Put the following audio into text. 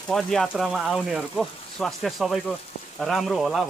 पदयात्रामा आउनेहरूको स्वास्थ्य सबैको राम्रो होला।